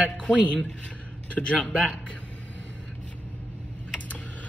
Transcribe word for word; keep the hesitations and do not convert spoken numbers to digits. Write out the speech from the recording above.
Queen to jump back.